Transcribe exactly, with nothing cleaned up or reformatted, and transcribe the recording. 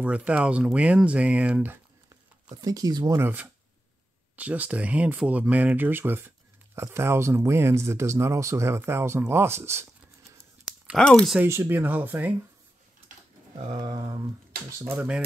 Over a thousand wins, and I think he's one of just a handful of managers with a thousand wins that does not also have a thousand losses. I always say he should be in the Hall of Fame. Um, there's some other managers.